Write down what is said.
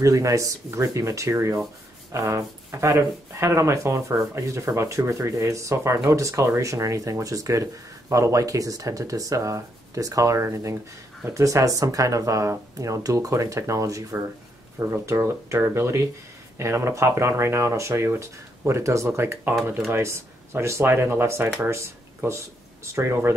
Really nice grippy material. I've had it on my phone I used it for about 2 or 3 days. So far, no discoloration or anything, which is good. A lot of white cases tend to discolor or anything, but this has some kind of dual coating technology for real durability. And I'm going to pop it on right now, and I'll show you what it does look like on the device. So I just slide in the left side first, goes straight over.